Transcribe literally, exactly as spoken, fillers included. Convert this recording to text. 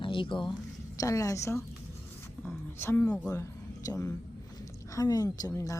이거 잘라서 어, 삽목을 좀 하면 좀 나.